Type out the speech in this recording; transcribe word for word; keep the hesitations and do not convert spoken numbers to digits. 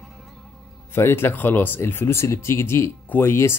فقالت لك خلاص الفلوس اللي بتيجي دي كويسة.